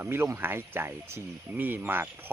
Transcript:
มีลมหายใจที่มีมากพ